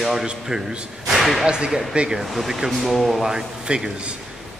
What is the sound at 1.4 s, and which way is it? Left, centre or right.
Speech, right.